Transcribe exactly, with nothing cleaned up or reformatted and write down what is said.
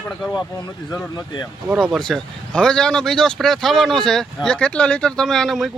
પણ કરવા પણ નથી, જરૂર નહોતી એમ. બરોબર છે. હવે જે આનો બીજો સ્પ્રે થવાનો છે, એ કેટલા લીટર તમે આને મૂક્યું?